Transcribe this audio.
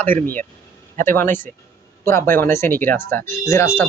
কাদের মিয়ার হাতে বানাইছে, তোর আব্বাই বানাইছে নাকি রাস্তা? যে রাস্তা।